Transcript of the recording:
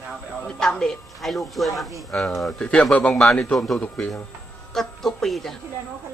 ตามเดชให้ลูกช่วยมา ที่อำเภอบางบานนี่ท่วมทุกปีใช่ไหม ก็ทุกปีจ้ะ